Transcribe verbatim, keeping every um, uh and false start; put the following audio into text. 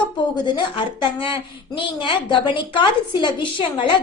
போகுதுன்னு அர்த்தங்க. நீங்க கவனிக்காத சில விஷயங்களை.